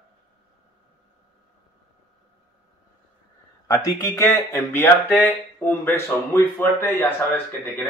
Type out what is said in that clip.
A ti, Quique, enviarte un beso muy fuerte, ya sabes que te queremos.